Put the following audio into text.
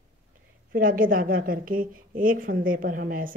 फिर आगे धागा करके एक फंदे पर हम ऐसे।